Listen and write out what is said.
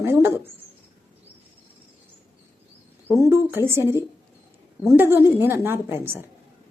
అనేది ఉండదు. రెండు కలిసి అనేది ఉండదు అనేది నా అభిప్రాయం సార్.